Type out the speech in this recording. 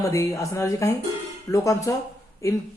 असणारं जे काही लोकांचं इन.